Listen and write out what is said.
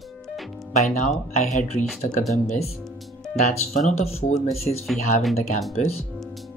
By now, I had reached the Kadamb mess. That's one of the four messes we have in the campus.